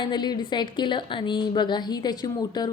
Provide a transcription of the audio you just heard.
Finally decide केलं आणि बघा, ही त्याची मोटर.